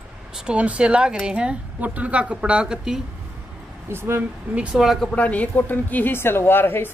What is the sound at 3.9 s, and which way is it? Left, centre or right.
Speech, right.